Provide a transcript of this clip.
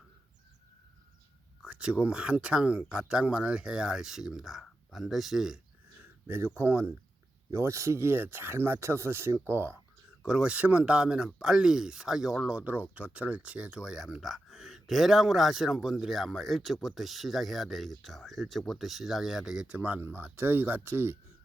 지금 한창 바짝만을 해야 할 시기입니다. 반드시 메주콩은 요 시기에 잘 맞춰서 심고, 그리고 심은 다음에는 빨리 삭이 올라오도록 조처를 취해 주어야 합니다. 대량으로 하시는 분들이 아마 일찍부터 시작해야 되겠죠. 일찍부터 시작해야 되겠지만 저희 같이